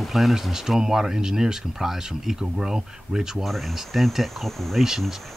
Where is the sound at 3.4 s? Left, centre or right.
Centre.